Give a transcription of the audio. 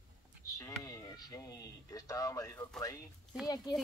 Sí, estaba Marisol por ahí. Sí, aquí.